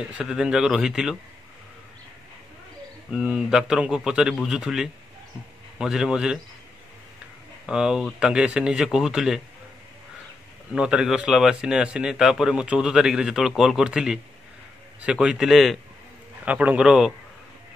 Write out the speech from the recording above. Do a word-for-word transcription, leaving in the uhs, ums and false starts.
ସେତେ ଦିନ ଯାକ ରହିଥିଲୁ। ଡାକ୍ତରଙ୍କୁ ପଚାରି ବୁଝୁଥିଲି ମଝିରେ ମଝିରେ, ଆଉ ତାଙ୍କେ ସେ ନିଜେ କହୁଥିଲେ ନଅ ତାରିଖର ସ୍ଲାବ୍ ଆସିନି ଆସିନି। ତାପରେ ମୁଁ ଚଉଦ ତାରିଖରେ ଯେତେବେଳେ କଲ୍ କରିଥିଲି, ସେ କହିଥିଲେ ଆପଣଙ୍କର।